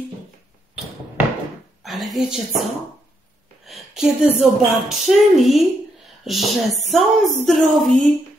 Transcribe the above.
Ale wiecie co? Kiedy zobaczyli, że są zdrowi,